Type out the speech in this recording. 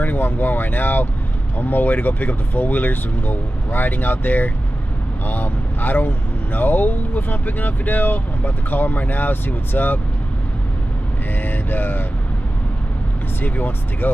Where I'm going right now. I'm on my way to go pick up the four-wheelers so we can go riding out there. I don't know if I'm picking up Fidel. I'm about to call him right now, see what's up, and see if he wants to go.